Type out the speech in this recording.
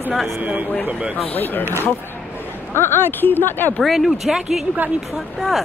It's not snowing. I'm waiting. Uh-uh, Keith, not that brand new jacket. You got me plucked up.